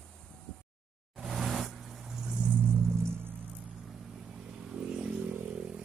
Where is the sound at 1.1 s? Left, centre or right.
Centre.